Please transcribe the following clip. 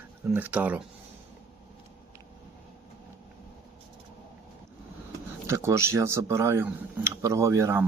нектару. Також я забираю пергові рамки.